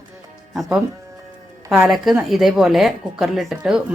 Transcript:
അപ്പം പാലക്ക് ഇതേപോലെ കുക്കറിലിട്ടിട്ട്.